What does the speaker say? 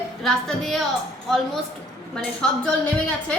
রাস্তা দিয়ে অলমোস্ট মানে সব জল নেমে গেছে।